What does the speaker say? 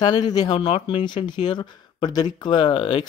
Salary they have not mentioned here, but the